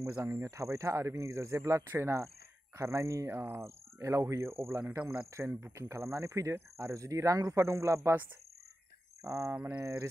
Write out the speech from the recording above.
मोजाङैनो थाबाय था। आरो बिनि गेजेराव जेब्ला ट्रेना खारनायनि एलाव होयो अब्ला नोंथांमोना ट्रेन बुकिं खालामनानै फैदो। आरो जुदि रां रुफा दंब्ला बास माने।